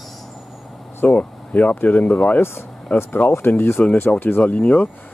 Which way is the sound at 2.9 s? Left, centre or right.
Left.